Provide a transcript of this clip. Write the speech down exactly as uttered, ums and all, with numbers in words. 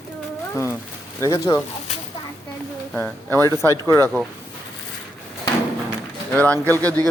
হুম, রেখেছো? হ্যাঁ, এবার এটা সাইড করে রাখো। হুম, এবার আঙ্কেলকে জিজ্ঞেস।